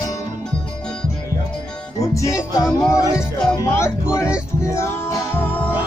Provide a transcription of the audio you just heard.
Juchista murhiska ma kurhistia.